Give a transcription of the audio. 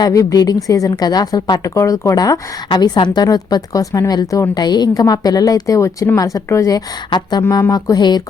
అవి breeding season కదా, అసలు పట్టకూడదు కూడా. అవి సంతానోత్పత్తి కోసమని వెళ్తూ ఉంటాయి. ఇంకా మా పిల్లలు అయితే వచ్చిన మరుసటి రోజే అత్తమ్మ మాకు హెయిర్